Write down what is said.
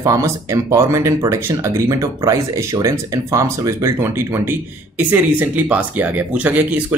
Farmers Empowerment and Protection Agreement of Price Assurance and Farm Service Bill 2020, इसे recently पास किया गया। पूछा गया कि इसको